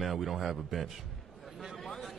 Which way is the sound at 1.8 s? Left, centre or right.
Centre.